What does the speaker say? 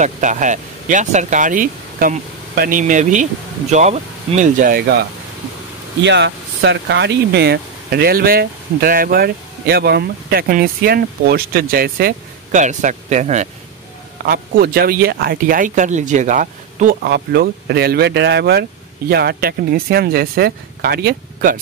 सकता है या सरकारी कंपनी में भी जॉब मिल जाएगा, या सरकारी में रेलवे ड्राइवर एवं टेक्नीशियन पोस्ट जैसे कर सकते हैं। आपको जब ये ITI कर लीजिएगा तो आप लोग रेलवे ड्राइवर या टेक्नीशियन जैसे कार्य कर।